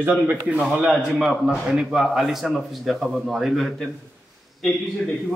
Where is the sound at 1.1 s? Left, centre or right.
Centre.